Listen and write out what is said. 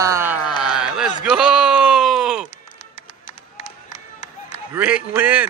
Let's go! Great win.